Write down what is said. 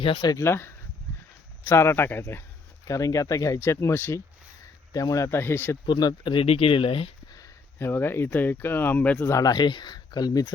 ह्या साईडला चारा टाकायचा आहे, कारण की आता घ्यायच्या आहेत म्हशी, त्यामुळे आता हे शेत पूर्ण रेडी केलेलं आहे. हे बघा, इथं एक आंब्याचं झाड आहे कलमीचं.